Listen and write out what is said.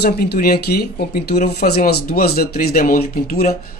Uma pinturinha aqui, uma pintura, vou fazer umas duas, três demãos de pintura.